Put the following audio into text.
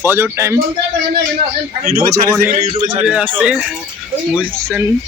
ফজর টাইম। ইউটিউবে ছাড়িস, ইউটিউবে ছাড়িস। আছে, বুঝছেন।